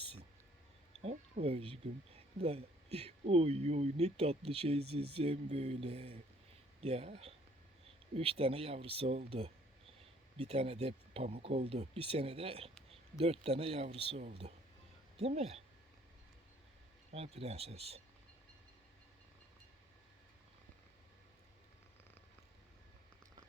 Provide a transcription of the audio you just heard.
Ha, aşkım. Oy oy ne tatlı şeysin sen böyle. Ya. Üç tane yavrusu oldu. Bir tane de pamuk oldu. Bir senede dört tane yavrusu oldu. Değil mi? Ha prenses.